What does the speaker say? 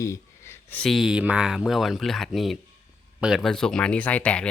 C มาเมื่อวันพฤหัสนี่ เปิดวันศุกร์มานี่ไส้แตกเลย